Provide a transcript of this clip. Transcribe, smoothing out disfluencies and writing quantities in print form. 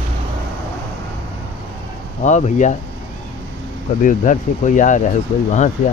आओ भैया, कभी उधर से कोई आ रहा है, कोई वहाँ से।